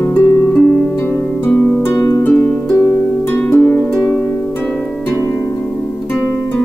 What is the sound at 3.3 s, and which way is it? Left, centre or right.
Harp, left.